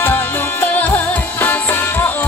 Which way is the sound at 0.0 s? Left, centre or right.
Left.